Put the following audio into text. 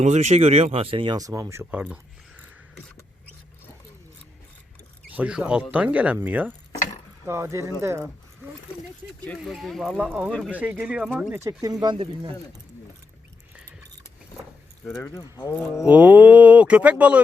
Kırmızı bir şey görüyorum. Ha, senin yansımanmış o, pardon. Hacı şu alttan gelen mi ya? Daha derinde ya. Vallahi ağır bir şey geliyor ama ne çektiğimi ben de bilmiyorum. Görebiliyor musun? Oo, köpek balığı.